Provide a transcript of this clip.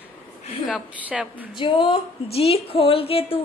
गपशप। जो जी खोल के तू।